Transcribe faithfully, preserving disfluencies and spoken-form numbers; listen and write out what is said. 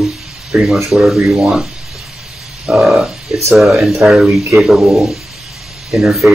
Pretty much whatever you want. Uh, it's an entirely capable interface.